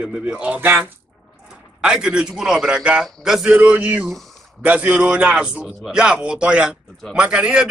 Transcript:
Emebe ọga anyị kene Chukwu na ọbịara gaziere onye ihu, gaziere onye azụ. Ya bụ ụtọ ya maka na ihe.